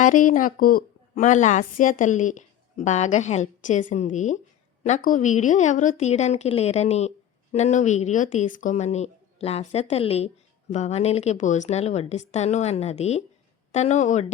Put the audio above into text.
మరి నాకు మా లాస్య తల్లి బాగా హెల్ప్ చేసింది. నాకు వీడియో ఎవరూ తీయడానికి లేరని నన్ను వీడియో తీసుకోమని లాస్య తల్లి భవానీలకి భోజనాలు వడ్డిస్తాను అన్నది. తను.